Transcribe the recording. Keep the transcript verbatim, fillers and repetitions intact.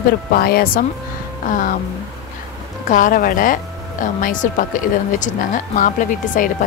பாயாசம், கார வடை, மைசூர் பாக்கு இதை வந்து வச்சுருந்தாங்க. மாப்பிள்ளை வீட்டு சைடு.